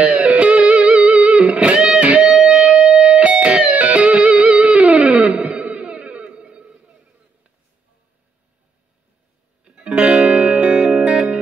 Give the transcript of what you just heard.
(no speech)